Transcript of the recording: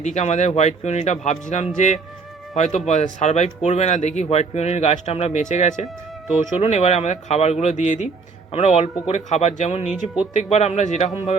এদিকে আমাদের হোয়াইট পিওনিটা ভাবছিলাম যে হয়তো সারভাইভ করবে না, দেখি হোয়াইট পিওনির গাছটা আমরা বেঁচে গেছে। তো চলুন এবারে আমাদের খাবারগুলো দিয়ে দিই। আমরা অল্প করে খাবার যেমন নিয়েছি, প্রত্যেকবার আমরা যেরকমভাবে।